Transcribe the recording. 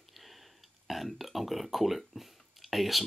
And I'm going to call it ASMR.